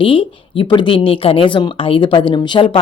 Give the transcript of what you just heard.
ఇప్పుడు దీన్ని కనీసం 5-10 నిమిషాల.